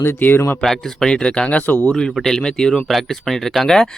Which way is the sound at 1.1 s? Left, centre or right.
Left.